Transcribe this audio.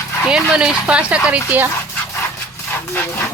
ಏನು ಮನು, ಇಷ್ಟು ಫಾಸ್ಟಾಗಿ ಕರಿತೀಯಾ?